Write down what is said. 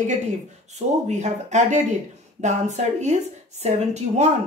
Negative. So we have added it. The answer is 71.